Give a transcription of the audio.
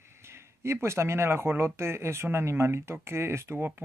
Y pues también el ajolote es un animalito que estuvo a